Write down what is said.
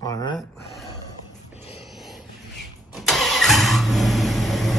All right.